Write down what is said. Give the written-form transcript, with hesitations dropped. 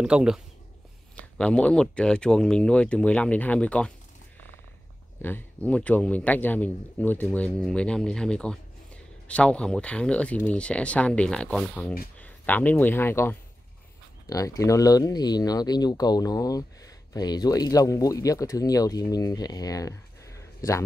Tấn công được. Và mỗi một chuồng mình nuôi từ 15 đến 20 con. Đấy, một chuồng mình tách ra mình nuôi từ 10 15 đến 20 con. Sau khoảng một tháng nữa thì mình sẽ san để lại còn khoảng 8 đến 12 con. Đấy, thì nó lớn thì nó cái nhu cầu nó phải duỗi lông bụi biếc cái thứ nhiều thì mình sẽ giảm.